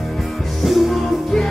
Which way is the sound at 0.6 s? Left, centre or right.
Centre.